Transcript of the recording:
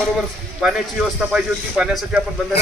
बरोबर पाण्याची व्यवस्था पाहिजे होती. पाण्यासाठी आपण बंधारा.